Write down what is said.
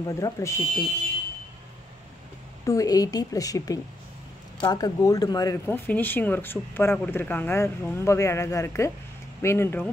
ரூபா plus shipping, 280 plus shipping. பார்க்க gold மாதிரி இருக்கும். ஃபினிஷிங் ஒர்க் சூப்பராக கொடுத்துருக்காங்க. ரொம்பவே அழகாக இருக்குது. வேணுன்றவங்க.